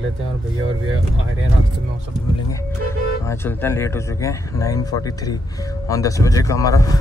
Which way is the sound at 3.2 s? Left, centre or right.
Centre.